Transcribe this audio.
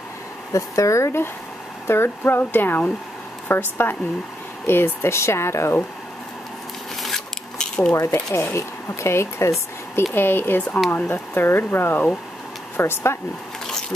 The third row down, first button, is the shadow for the A, okay, because the A is on the third row, first button.